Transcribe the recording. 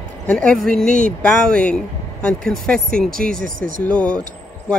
And every knee bowing and confessing Jesus as Lord.